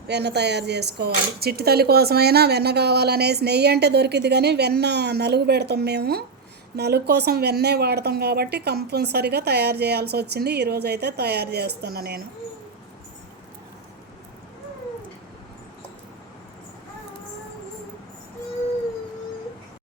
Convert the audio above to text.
వెన్న తయారు చేసుకోవాలి. చిట్టి తల్లి కోసమైనా వెన్న కావాలనేసి, నెయ్యి అంటే దొరికింది కానీ వెన్న నలుగు పెడతాం మేము. నలుగు కోసం వెన్నే వాడతాం కాబట్టి కంపల్సరిగా తయారు చేయాల్సి వచ్చింది. ఈరోజు అయితే తయారు చేస్తున్నా నేను.